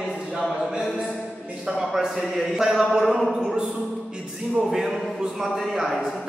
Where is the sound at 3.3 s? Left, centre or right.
Centre.